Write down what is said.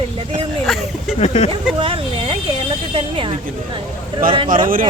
ഇല്ല, തീർന്നില്ലേ? ഞാൻ പോവാറില്ല, ഞാൻ കേരളത്തിൽ തന്നെയാണ്. പറവൂര്.